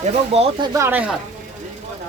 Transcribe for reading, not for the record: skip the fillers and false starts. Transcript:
এবং বড় থাকবে 2.5 হাত।